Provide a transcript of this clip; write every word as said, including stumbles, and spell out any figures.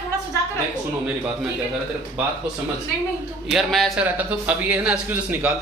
थोड़ा सजा कर रखो। देख सुनो मेरी बात, मैं क्या कह रहा तेरे बात को समझ। नहीं नहीं तुम यार मैं ऐसा रहता तो अब ये है ना एक्सक्यूजेस निकाल।